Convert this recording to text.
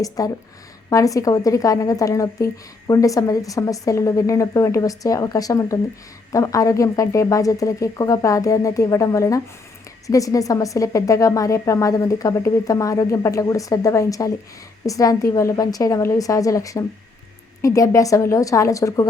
ఇస్తారు. మానసిక ఒత్తిడి కారణంగా తలనొప్పి, గుండె సంబంధిత సమస్యలలో వెన్నునొప్పి వంటి వచ్చే అవకాశం ఉంటుంది. తమ ఆరోగ్యం కంటే బాధ్యతలకు ఎక్కువగా ప్రాధాన్యత ఇవ్వడం వలన చిన్న చిన్న సమస్యలే పెద్దగా మారే ప్రమాదం ఉంది. కాబట్టి వీరు తమ ఆరోగ్యం పట్ల కూడా శ్రద్ధ వహించాలి. విశ్రాంతి వల్ల పనిచేయడం వల్ల సహజ లక్షణం. విద్యాభ్యాసంలో చాలా చురుకుగా.